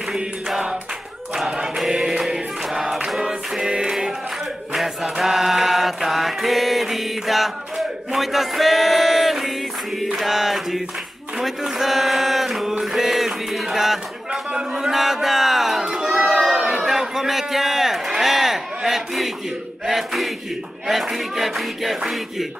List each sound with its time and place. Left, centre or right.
0.1 s music: centre
1.8 s choir: centre
4.7 s mantra: centre
8.1 s a sound: centre
14.8 s crowd: centre
19.9 s a sound: centre